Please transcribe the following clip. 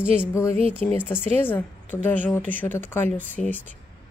Здесь было, видите, место среза. Тут даже вот еще этот каллус есть.